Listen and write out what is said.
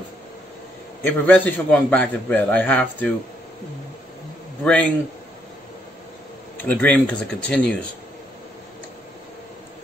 It prevents me from going back to bed. I have to bring the dream because it continues.